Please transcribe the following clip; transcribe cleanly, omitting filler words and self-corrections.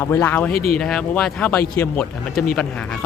เวลาไว้ให้ดีนะฮะเพราะว่าถ้าใบเคลมหมดมันจะมีปัญหา